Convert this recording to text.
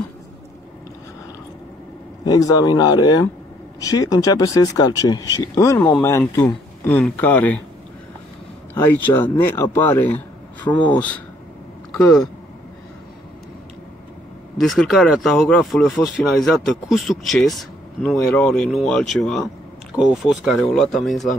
Examinare și începe să descarce. Și în momentul în care aici ne apare frumos că descărcarea tahografului a fost finalizată cu succes, nu eroare, nu altceva, că au fost care au luat amenzi la